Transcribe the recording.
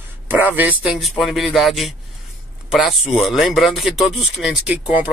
para ver se tem disponibilidade para a sua. Lembrando que todos os clientes que compram